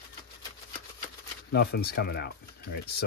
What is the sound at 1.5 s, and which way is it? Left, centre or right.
Speech, left.